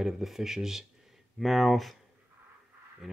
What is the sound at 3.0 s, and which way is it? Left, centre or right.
Speech, centre.